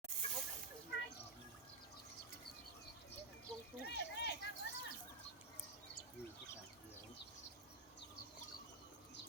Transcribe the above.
นี่ผักกาดเขียว